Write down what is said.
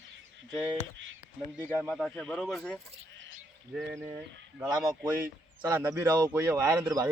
જે નંદી ગાય માતા છે, બરોબર છે, જે એને ગળામાં કોઈ સાલા નબીરાઓ કોઈ વાયર અંદર બાંધી.